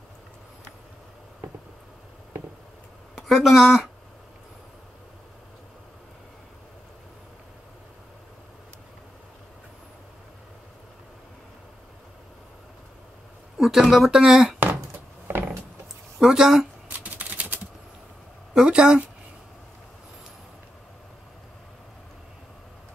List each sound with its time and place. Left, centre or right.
3.2 s speech: centre
13.6 s speech: centre
15.2 s a sound: right
16.2 s speech: centre
16.9 s typing: right
18.5 s speech: centre